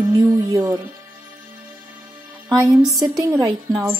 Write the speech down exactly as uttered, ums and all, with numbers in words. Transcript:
New Year. I am sitting right now.